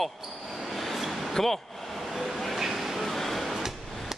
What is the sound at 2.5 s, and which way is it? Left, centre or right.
Vehicle, centre.